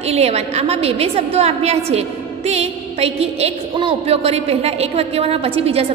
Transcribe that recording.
11. આમાં બે બે શબ્દો આપ્યા છે, તે પૈકી એકનો ઉપયોગ કરી પહેલાં એક વાક્ય બનાવો, પછી બીજા શબ્દ.